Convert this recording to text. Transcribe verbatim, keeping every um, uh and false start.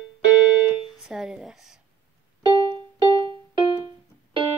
So I do this.